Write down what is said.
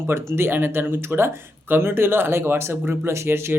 పడుతుంది అనే దాని గురించి కూడా కమ్యూనిటీలో అలాగే వాట్సాప్ గ్రూప్లో షేర్ చేయడం.